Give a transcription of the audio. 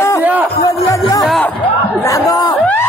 ଦିଅ, ଦିଅ, ଦିଅ।